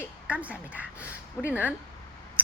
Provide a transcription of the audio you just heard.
감사합니다. 우리는.